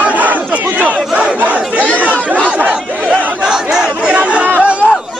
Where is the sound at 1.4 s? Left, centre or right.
Right.